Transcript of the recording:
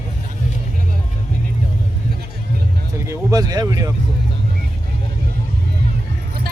चल घे, उभाच घ्या व्हिडिओ.